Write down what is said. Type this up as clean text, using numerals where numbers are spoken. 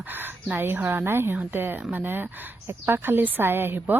নাৰী সৰা নাই, সিহঁতে মানে একপাক খালি চাই আহিব।